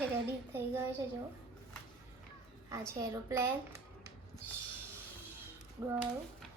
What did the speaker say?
Ready થઈ ગયો છે. જો, આ છે એરોપ્લેન.